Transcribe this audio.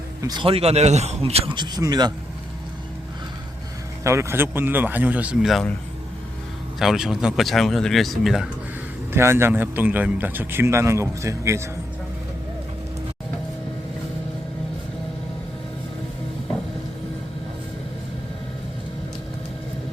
지금 서리가 내려서 엄청 춥습니다. 자, 우리 가족분들도 많이 오셨습니다, 오늘. 자, 우리 정성껏 잘 모셔드리겠습니다. 대한장로 협동조합입니다. 저 김 나는 거 보세요, 흙에서.